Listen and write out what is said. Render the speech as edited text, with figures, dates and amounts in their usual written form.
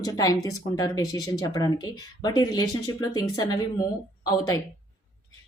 Time తీసుకుంటారు decision చెప్పడానికి. But ఈ రిలేషన్షిప్లో థింగ్స్ అనేవి మూవ్ అవుతాయి.